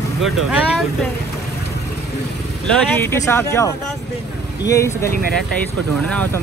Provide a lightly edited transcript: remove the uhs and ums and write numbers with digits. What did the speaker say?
Good हो गया जी, good हो गया। लो जी ईटी साहब जाओ, ये इस गली में रहता है, इसको ढूंढना हो तो।